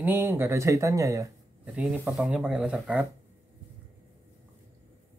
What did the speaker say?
Ini nggak ada jahitannya ya. Jadi ini potongnya pakai laser cut.